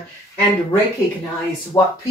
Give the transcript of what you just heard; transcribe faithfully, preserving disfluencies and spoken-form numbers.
And recognize what